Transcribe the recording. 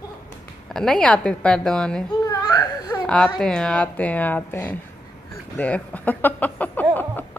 नहीं आते पैर दबाने, आते हैं आते हैं आते हैं। देखो।